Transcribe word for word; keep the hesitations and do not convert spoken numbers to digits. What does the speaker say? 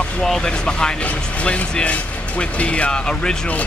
Wall that is behind it, which blends in with the uh, original.